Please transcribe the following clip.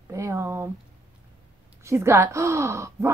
Bam. She's got, oh,